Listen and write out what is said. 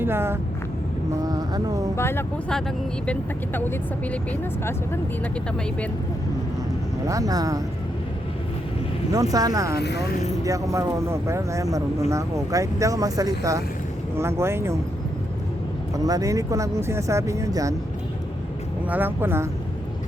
Nila, yung mga ano. Balak ko sanang ibenta kita ulit sa Pilipinas, kaso lang di na kita maibenta. Wala na. Noon sana, noon hindi ako marunong, pero ngayon marunong na ako. Kahit hindi ako magsalita, yung lengguwahe nyo, pag narinig ko na kung sinasabi nyo dyan, kung alam ko na,